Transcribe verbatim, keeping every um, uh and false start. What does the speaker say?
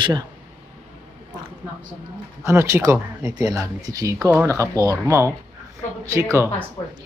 Siya. Ano, Chico? Ito alam si Chico, oh, nakaporma, oh. Chico. Passport.